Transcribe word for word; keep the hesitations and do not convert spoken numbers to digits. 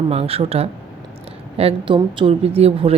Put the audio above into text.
মাংসটা একদম চর্বি দিয়ে ভরে।